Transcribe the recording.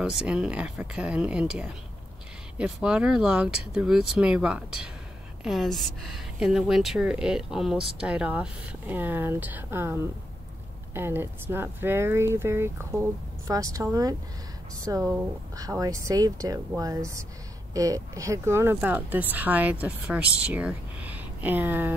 Grows in Africa and India. If waterlogged, the roots may rot, as in the winter it almost died off, and it's not very, very cold frost tolerant. So how I saved it was it had grown about this high the first year, and